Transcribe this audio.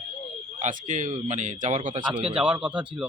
আজকে মানে যাওয়ার কথা ছিল। আজকে যাওয়ার কথা ছিল।